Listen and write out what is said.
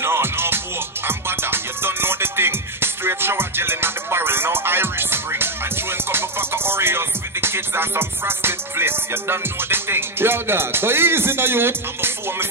No, no pork and butter, you don't know the thing. Straight shower gel in the barrel, no Irish Spring. And chewing couple pack of Oreos with the kids and some Frosted Flakes. You don't know the thing. Yo, dog, go easy now, youth. And before me.